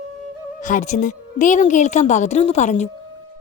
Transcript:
ഹരിച്ചെന്ന് ദൈവം കേൾക്കാൻ പാകത്തിനൊന്ന് പറഞ്ഞു.